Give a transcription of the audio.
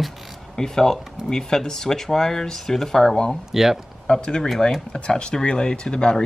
We fed the switch wires through the firewall. Yep. Up to the relay, attached the relay to the battery.